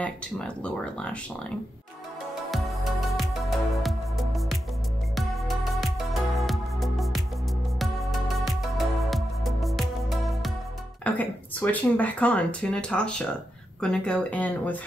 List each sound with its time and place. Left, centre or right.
0.0 s speech: centre
2.5 s music: centre
11.1 s speech: centre